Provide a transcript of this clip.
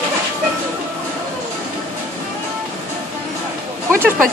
Хочешь?